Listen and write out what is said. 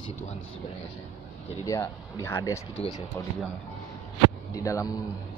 Tuhan sebenarnya guys ya. Jadi dia di Hades gitu guys ya kalau dibilang. Di dalam.